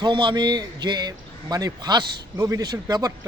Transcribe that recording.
প্রথম আমি যে মানে ফার্স্ট নমিনেশন পেপারটা।